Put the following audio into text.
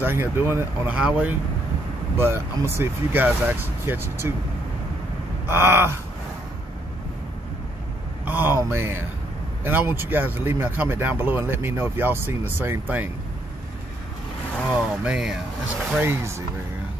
Out here doing it on the highway, but I'm gonna see if you guys actually catch it too. Oh man. And I want you guys to leave me a comment down below and let me know if y'all seen the same thing. Oh man, that's crazy, man.